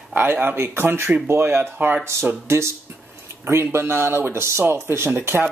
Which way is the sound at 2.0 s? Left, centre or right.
Right.